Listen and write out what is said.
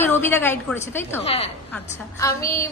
রবিদা guide করেছে, তাই তো? হ্যাঁ। আচ্ছা। আমি।